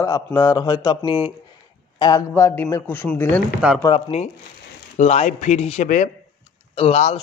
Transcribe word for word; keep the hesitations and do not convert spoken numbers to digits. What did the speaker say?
আপনার হয়তো আপনি একবার ডিমের কুসুম দিলেন, তারপর আপনি লাইভ ফিড হিসেবে লাল।